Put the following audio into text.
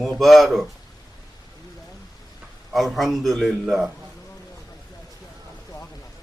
মোবারক। আলহামদুলিল্লাহ।